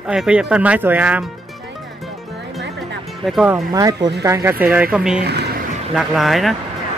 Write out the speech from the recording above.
ไอ้ก็ต้นไม้สวยงาม ใช่ค่ะดอกไม้ไม้ประดับ แล้วก็ไม้ผลการเกษตรอะไรก็มี หลากหลายนะ